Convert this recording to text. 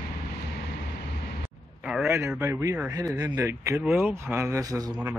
All right, everybody, we are headed into Goodwill. This is one of my